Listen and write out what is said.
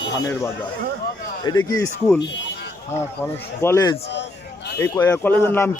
ধানের বাজার। এটা কি স্কুল? হ্যাঁ, কলেজ। কলেজ। এই কলেজের নাম?